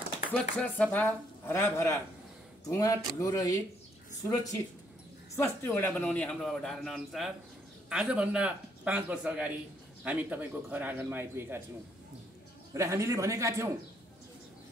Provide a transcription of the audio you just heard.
स्वच्छ, सफा, हराभरा, धुवाँ धुलो रहित, सुरक्षित, स्वास्थ्य वडा बनाउने हाम्रो अवधारणा अनुसार आजभन्दा 5 वर्ष अगाडि हामी तपाईँको घर आँगनमा आइपुगेका थियौँ र हामीले भनेका थियौँ।